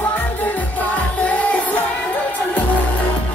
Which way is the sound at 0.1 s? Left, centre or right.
Left.